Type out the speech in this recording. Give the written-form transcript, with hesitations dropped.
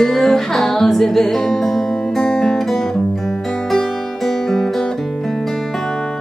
Zu Hause bin.